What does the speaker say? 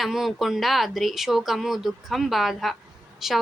కొండ, అద్రి. శోకము దుఃఖం, బాధ.